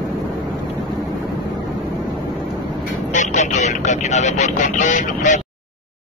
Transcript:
Борт-контроль, как и надо борт-контроль.